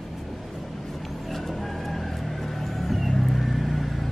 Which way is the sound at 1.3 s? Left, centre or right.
Centre.